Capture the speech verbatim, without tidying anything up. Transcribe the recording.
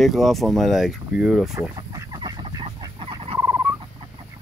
Take off on my legs. Beautiful.